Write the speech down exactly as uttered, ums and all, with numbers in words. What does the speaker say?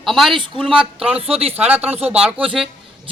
અમારી સ્કૂલમાં ત્રણસોથી સાડા ત્રણસો બાળકો છે.